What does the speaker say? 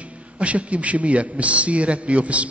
Għax hekk jimxi miegħek Missierek li hu fis.